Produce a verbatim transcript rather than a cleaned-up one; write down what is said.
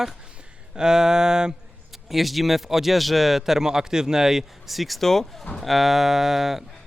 E, Jeździmy w odzieży termoaktywnej Six Two. E,